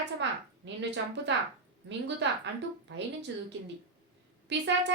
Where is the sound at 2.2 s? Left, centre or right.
Right.